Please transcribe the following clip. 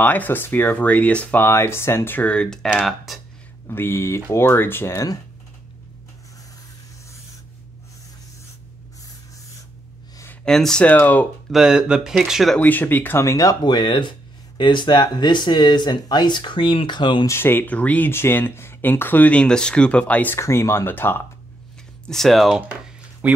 5, so sphere of radius 5 centered at the origin. And so the picture that we should be coming up with is that this is an ice cream cone shaped region, including the scoop of ice cream on the top. So we